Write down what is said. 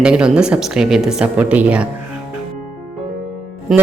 ഉണ്ടെങ്കിൽ ഒന്ന് സബ്സ്ക്രൈബ് ചെയ്ത് സപ്പോർട്ട് ചെയ്യുക. ഇന്ന്.